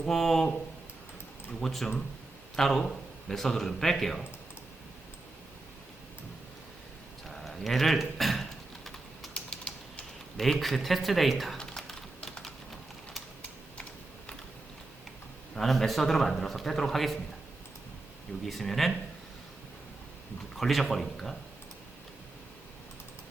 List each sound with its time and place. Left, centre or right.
0.0 s speech: centre
1.6 s a man's voice: centre
7.3 s typing: centre
9.3 s typing: centre
10.3 s a man's voice: centre
11.5 s typing: centre
15.5 s a man's voice: centre
18.4 s a man's voice: centre
20.6 s a man's voice: centre